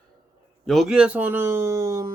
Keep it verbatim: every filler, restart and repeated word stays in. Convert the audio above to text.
여기에서는.